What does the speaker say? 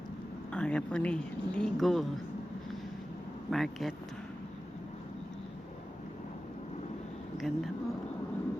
Aga po ni Ligo Market. Ganda po.